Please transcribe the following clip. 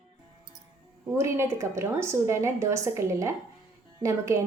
ஊறினதுக்கப்புறம் சூடான தோசைக்கல்லில் நமக்கு.